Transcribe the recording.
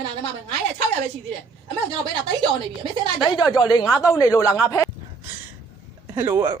လာလည်းမ900 600ပဲရှိသေးတယ်အမေကိုကျွန်တော်ပေးတာတိတ်ကြော်နေပြီအမေစဉ်းစားကြ တိတ်ကြော်ကြော်လေးငါသုံးနေလို့လားငါဖဲ Hello.